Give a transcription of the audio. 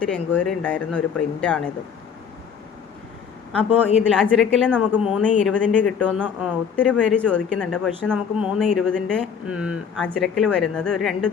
Enquiry ഉണ്ടായിരുന്ന ഒരു പ്രിന്റാണിത്. അപ്പോൾ ഇതിൽ അജ്രക്കിൽ നമുക്ക് 3.20-ന്റെ കിട്ടുമെന്ന് ഒത്തിരി പേര് ചോദിക്കുന്നുണ്ട്. പക്ഷേ നമുക്ക് 3.20-ന്റെ അജ്രക്കിൽ വരുന്നത് ഒരു 2.